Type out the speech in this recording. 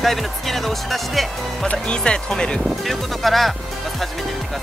中指の付け根で押し出して、まずはインサイド止めるということからまず始めてみてください。